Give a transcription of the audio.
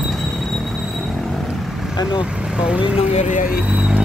Ano, pauwi ng Area A.